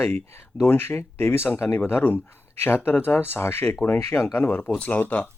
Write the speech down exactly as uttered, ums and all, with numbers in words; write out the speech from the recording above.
दोनशे तेवीस अंकांनी वधारून शहात्तर हजार सहाशे एकोणऐंशी अंकांवर पोहोचला होता.